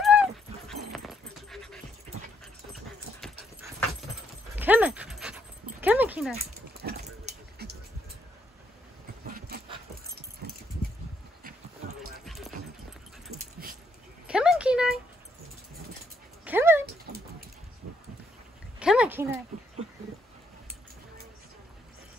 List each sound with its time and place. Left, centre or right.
0.0 s dog: centre
4.6 s dog: centre
6.7 s pig: right
12.3 s music: centre
13.4 s dog: right
14.2 s a sound: centre
16.4 s dog: centre
18.8 s a sound: centre